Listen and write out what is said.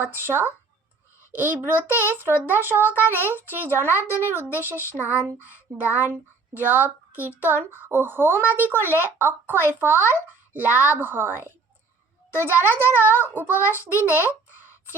বৎস, এই ব্রতে শ্রদ্ধা সহকারে শ্রী জনার্দনের উদ্দেশ্যে স্নান, দান, জপ, কীর্তন ও হোম আদি করলে অক্ষয় ফল লাভ হয়। তো যারা যারা উপবাস দিনে শ্রী